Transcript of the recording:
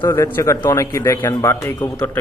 তো red checker তো অনেকেই দেখেন, বাট এই কবুতরটা।